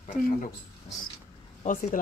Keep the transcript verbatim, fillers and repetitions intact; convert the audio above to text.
Para Halloween. Oh, sí, te la